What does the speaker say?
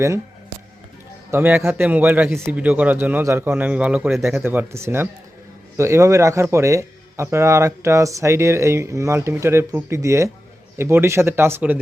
তো আমি এক হাতে মোবাইল রাখিছি ভিডিও করার জন্য, যার কারণে আমি ভালো করে দেখাতে পারতেছি না। তো এভাবে রাখার পরে আপনারা আর একটা সাইডের এই মাল্টিমিটারের প্রুফটি দিয়ে এই বডির সাথে টাচ করে।